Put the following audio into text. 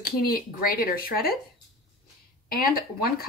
Zucchini grated or shredded, and 1 cup.